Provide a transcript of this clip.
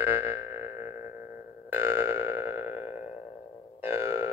(no speech)